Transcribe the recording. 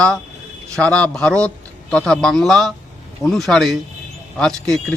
সারা ভারত তথা বাংলা অনুসারে আজকে।